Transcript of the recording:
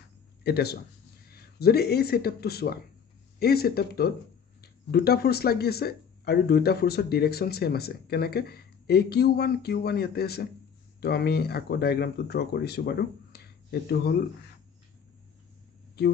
এতিয়া চোৱা, যদি এই ছেটআপটো চোৱা, এই ছেটআপটোত দুটা ফ'ৰ্চ লাগি আছে আৰু দুয়োটা ফ'ৰ্চৰ ডিৰেকশ্যন ছেইম আছে। কেনেকৈ? এই Q1 Q1 ইয়াতে আছে। তো আমি আকৌ ডায়েগ্ৰামটো ড্ৰ কৰিছোঁ বাৰু। এইটো হ'ল।